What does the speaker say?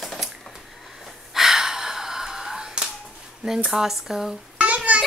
And then Costco.